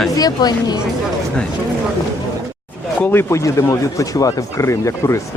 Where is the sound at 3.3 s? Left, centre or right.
Left.